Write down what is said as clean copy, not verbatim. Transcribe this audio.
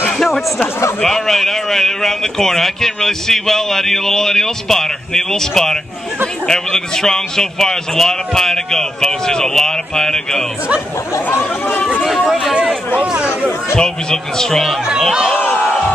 No, it's not. All right, around the corner. I can't really see well. I need a little spotter. Need a little spotter. Everyone's looking strong so far. There's a lot of pie to go, folks. There's a lot of pie to go. Toby's looking strong. Oh.